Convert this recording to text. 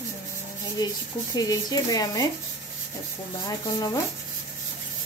ହେଇଯାଇଛି, କୁକ୍ ହେଇଯାଇଛି। ଏବେ ଆମେ ତାକୁ ବାହାର କରିନେବା।